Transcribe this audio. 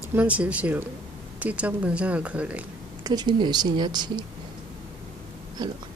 掹少少啲針本身嘅距離，跟穿條線一次，係啦。